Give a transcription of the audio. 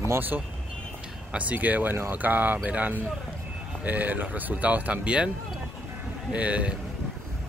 Hermoso. Así que bueno, acá verán los resultados también.